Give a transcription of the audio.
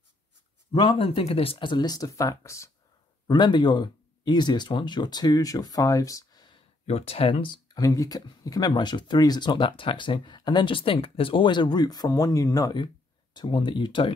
Rather than think of this as a list of facts, remember your easiest ones, your twos, your fives, your tens. I mean, you can memorize your threes, it's not that taxing. And then just think, there's always a route from one you know to one that you don't.